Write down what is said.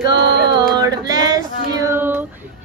God bless you.